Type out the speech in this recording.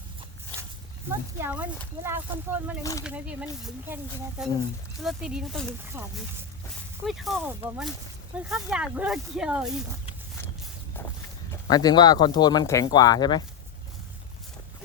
รถเกี่ยวมันเวลา control มันไอ้นี่ใช่ไหมพี่มันดึงแค่นี้ใช่ไหมแต่ อืม รถตีดีมันต้องดึงขาดนี่กูชอบว่ะมันขับยากกว่ารถเกี่ยวอีก หมายถึงว่า control มันแข็งกว่าใช่ไหม?